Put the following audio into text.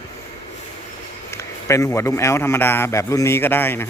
เป็นหัวดุม L ธรรมดาแบบรุ่นนี้ก็ได้นะ